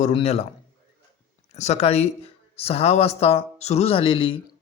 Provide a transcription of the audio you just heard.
वरून नेला. सकाळी 6 वाजता सुरू झालेली.